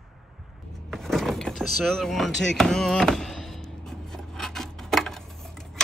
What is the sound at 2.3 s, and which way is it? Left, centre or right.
Music, left.